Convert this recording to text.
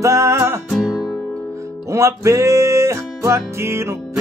Um aperto aqui no